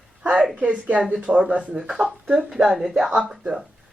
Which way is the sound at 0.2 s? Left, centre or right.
Right.